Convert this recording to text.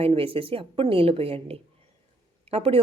పైన వేసేసి అప్పుడు నీళ్ళు పోయండి. అప్పుడు.